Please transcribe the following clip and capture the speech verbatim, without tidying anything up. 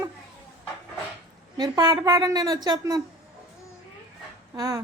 మీరు పాట పాడండి, నేను వచ్చేస్తున్నాను. ఆ.